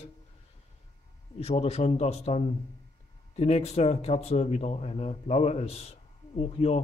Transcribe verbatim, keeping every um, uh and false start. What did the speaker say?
Ich warte schon, dass dann die nächste Kerze wieder eine blaue ist. Auch hier.